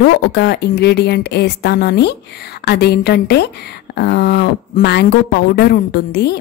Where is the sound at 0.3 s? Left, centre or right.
Left.